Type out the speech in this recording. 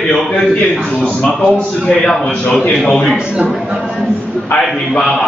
流跟电阻，什么公式可以让我求电功率？I 平方。